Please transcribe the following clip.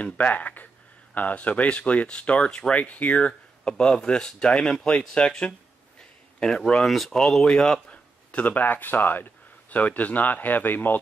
And back. So basically it starts right here above this diamond plate section, and it runs all the way up to the back side. So it does not have a